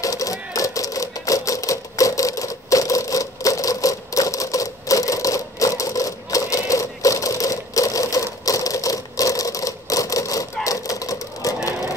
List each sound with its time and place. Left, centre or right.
0.0 s typewriter: left